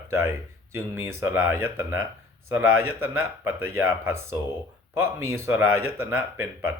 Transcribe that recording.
จัย จึงมีสฬายตนะ Saḷāyatanapaccayā phasso. เพราะมีสฬายตนะเป็นปัจ